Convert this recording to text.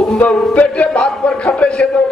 पेटे भात पर खटै छै तऽ।